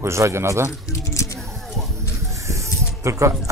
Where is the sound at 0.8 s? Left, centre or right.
Left.